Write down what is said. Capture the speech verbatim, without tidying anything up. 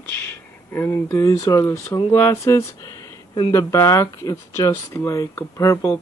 And these are the sunglasses. In the back, it's just like a purple.